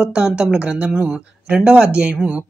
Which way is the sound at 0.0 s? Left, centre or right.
Centre.